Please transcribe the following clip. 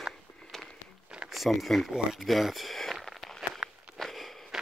Something like that.